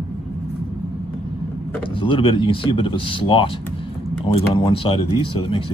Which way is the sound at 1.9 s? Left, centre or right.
Centre.